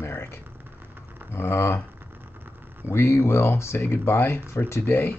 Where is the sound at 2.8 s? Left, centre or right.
Left.